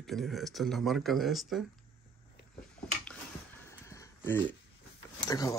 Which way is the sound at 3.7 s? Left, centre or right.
Centre.